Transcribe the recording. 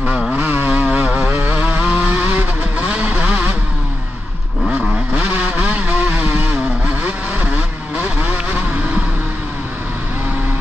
(no speech)